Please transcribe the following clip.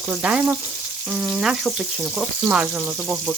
Викладаємо нашу печінку, обсмажуємо з обох боків.